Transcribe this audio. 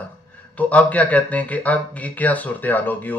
तो अब क्या कहते हैं कि अब ये क्या सूरत हाल होगी?